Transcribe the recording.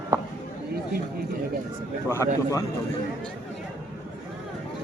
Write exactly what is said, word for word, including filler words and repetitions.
थोडा हात तो.